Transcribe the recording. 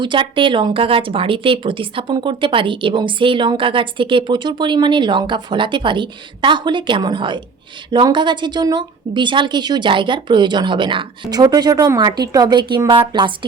দু চারটে লঙ্কা গাছ বাড়িতেই প্রতিস্থাপন করতে পারি এবং সেই লঙ্কা গাছ থেকে প্রচুর পরিমাণে লঙ্কা ফলাতে পারি, তাহলে কেমন হয়? লঙ্কা গাছের জন্য বিশাল কিছু জায়গার প্রয়োজন হবে না। ছোট ছোট মাটির টবে কিংবা প্লাস্টিক।